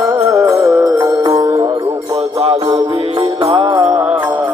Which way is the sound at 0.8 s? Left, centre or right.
Right.